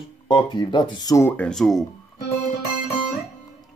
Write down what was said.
octave, that is so and so.